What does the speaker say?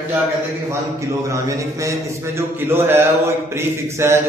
क्या कहते हैं कि 1 किलोग्राम, यानी इसमें जो किलो है वो एक प्रीफिक्स है।